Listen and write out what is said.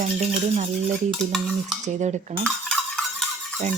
രണ്ടും കൂടി നല്ല രീതിയിലൊന്ന് മിക്സ് ചെയ്തെടുക്കണം.